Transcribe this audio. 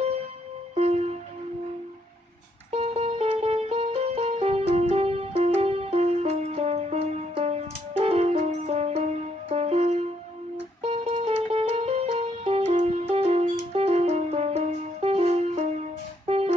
(no speech)